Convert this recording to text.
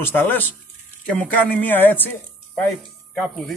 Τα λες, και μου κάνει μία έτσι, πάει κάπου.